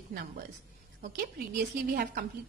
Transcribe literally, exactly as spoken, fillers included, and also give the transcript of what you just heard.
Numbers. Okay, previously we have completed